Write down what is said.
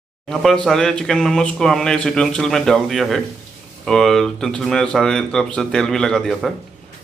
यहाँ पर सारे चिकन मोमोज को हमने इस यूटेंसिल में डाल दिया है और यूटेंसिल में सारे तरफ से तेल भी लगा दिया था।